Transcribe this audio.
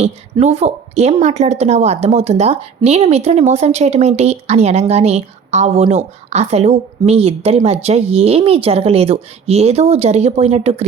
నువ్వు ఏం మాట్లాడుతున్నావో అర్థమవుతుందా? నేను మిత్రని మోసం చేయటం ఏంటి అని అనగానే, అవును, అసలు మీ ఇద్దరి మధ్య ఏమీ జరగలేదు, ఏదో జరిగిపోయినట్టు.